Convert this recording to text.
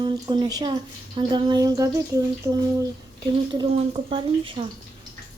Ko na siya. Hanggang ngayong gabi, tinutulungan ko pa rin siya.